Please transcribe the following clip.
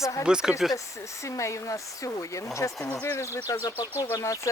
Близько 300 сімей у нас всього є. Ну, частину вивезли та запакована. Це.